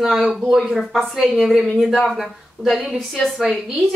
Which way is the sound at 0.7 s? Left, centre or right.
Centre.